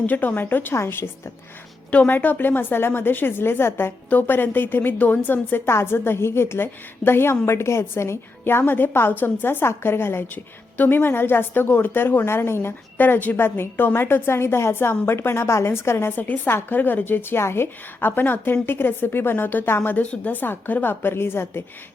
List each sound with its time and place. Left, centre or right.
0.0 s a woman's voice: left
1.9 s a woman's voice: left